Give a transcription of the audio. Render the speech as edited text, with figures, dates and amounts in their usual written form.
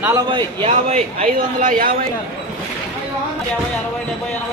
40, 50, 550, 50, 60, 70, 80.